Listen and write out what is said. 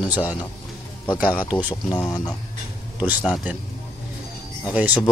Sa ano, pagkakatusok ng ano, tools natin. Okay,